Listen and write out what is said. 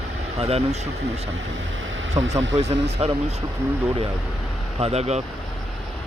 바다는 슬픔을 삼킨다. 성산포에서는 사람은 슬픔을 노래하고 바다가.